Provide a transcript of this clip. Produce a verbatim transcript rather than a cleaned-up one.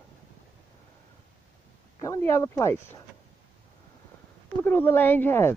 Come in the other place. Look at all the land you have.